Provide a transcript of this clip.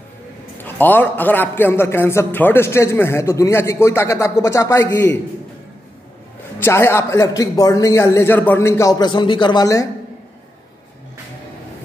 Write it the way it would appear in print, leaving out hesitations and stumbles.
और अगर आपके अंदर cancer third stage में है तो दुनिया की कोई ताकत आपको बचा पाएगी? चाहे आप इलेक्ट्रिक बर्निंग या लेजर बर्निंग का ऑपरेशन भी करवा लें।